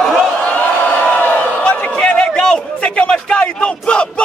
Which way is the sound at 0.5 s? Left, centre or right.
Left.